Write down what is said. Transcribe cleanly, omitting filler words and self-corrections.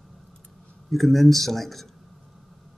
You can then select.